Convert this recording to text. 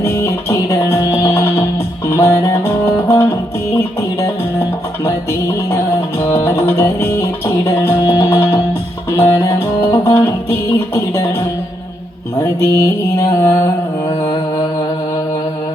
നേറ്റിടണം, മനമോഹം തീർത്തിടണം. Medina മാരുതനേറ്റിടണം, മനമോഹം തീർത്തിടണം Medina.